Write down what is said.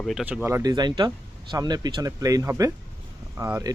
এটা হচ্ছে গলার ডিজাইনটা, সামনে পিছনে প্লেন হবে। আর